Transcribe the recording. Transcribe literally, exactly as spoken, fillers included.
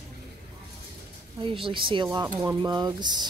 I usually see a lot more mugs.